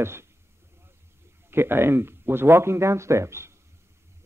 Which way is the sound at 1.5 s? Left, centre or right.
Right.